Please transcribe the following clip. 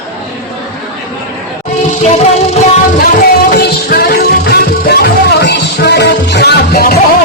నమో విశ్వరూపం నమో విశ్వరక్షా.